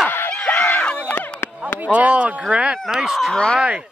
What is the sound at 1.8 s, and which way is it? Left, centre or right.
Speech, right.